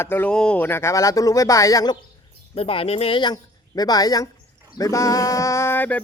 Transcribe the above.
ตูลูนะครับอาลาตูลู bye bye ยังลูก bye bye แม่แม่ยัง bye bye ยัง bye bye.